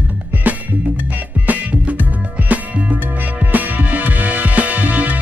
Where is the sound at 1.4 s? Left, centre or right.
Right.